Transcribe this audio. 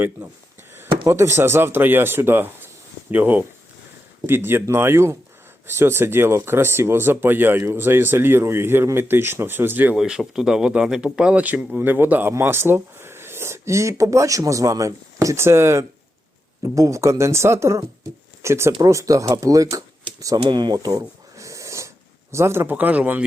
Видно. От і все. Завтра я сюди його під'єднаю. Все це діло красиво запаяю, заізолірую герметично, все зроблю, щоб туди вода не попала, чи не вода, а масло. І побачимо з вами, чи це був конденсатор, чи це просто гаплик самому мотору. Завтра покажу вам.